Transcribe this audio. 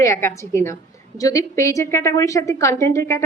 এক আছে কিনা। যদি পেজের ক্যাটাগরির সাথে কন্টেন্টের।